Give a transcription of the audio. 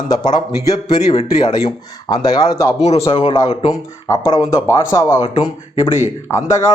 அந்த படம் மிகப்பெரிய வெற்றி அடையும். அந்த காலத்து அபூர்வ சகோதரர்களாகட்டும், அப்புறம் வந்து பாட்ஷாவாகட்டும், இப்படி அந்த கால.